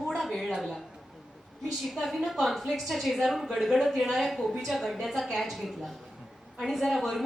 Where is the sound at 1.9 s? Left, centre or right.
Centre.